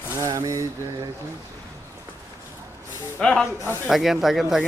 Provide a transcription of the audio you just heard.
হ্যাঁ, আমি এই যে থাকেন, থাকেন, থাকেন।